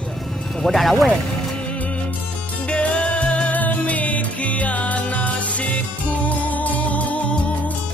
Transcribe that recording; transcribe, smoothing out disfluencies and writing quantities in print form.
Bodak lawe. Demikian nasibku.